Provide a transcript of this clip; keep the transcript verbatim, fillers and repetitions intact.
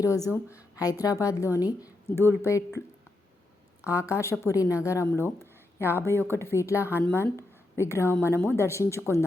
ఈరోజు హైదరాబాద్లోని ధూల్పేట్ ఆకాశపురి నగరంలో యాభై ఒకటి ఫీట్ల హనుమాన్ విగ్రహం మనము దర్శించుకుందాం.